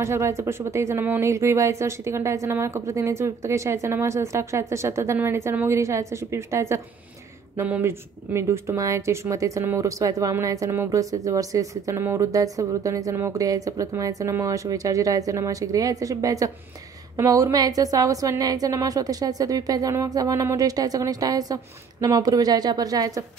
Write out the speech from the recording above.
शर्वायचं पशुपतेचं नमो नीलग्रीवायचं शितिकंठायचं नमः कप्रतिनेचं विप्तकेशायचं नमः सहस्राक्षायचं शतधन्वनेचं नमो गिरीशायचं शिपिष्टायचं नमो मिदुष्टमायचे सुमतेचं नमो वृस्वायचं वामनायचं नमो बृहस्पतीचं वर्षेचं नमो वृद्धायचं वृद्धनेचं नमो क्रियायचं प्रथमायचं नमो अश्वेचाजिरायचं नमः शीघ्रियायचं शिब्यायचं नमो ऊर्म्यायचं सावस्वन्यायचं नमः स्वतशायचं द्वीपायचं नमः सभा नमो ज्येष्ठायचं कनिष्ठायचं नमो पूर्वजायचं अपरजायचं.